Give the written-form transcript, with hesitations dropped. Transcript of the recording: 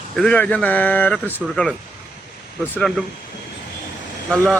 ഇത് കഴിഞ്ഞാൽ നേരെ തൃശ്ശൂർക്കാണ്. ബസ് രണ്ടും നല്ല.